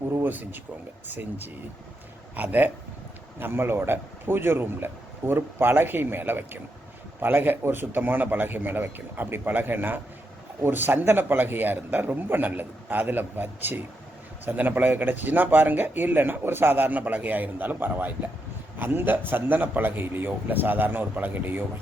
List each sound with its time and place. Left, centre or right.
0.2 s a man's voice: right